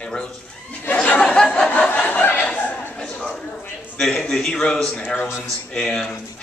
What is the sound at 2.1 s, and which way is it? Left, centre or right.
Speech, left.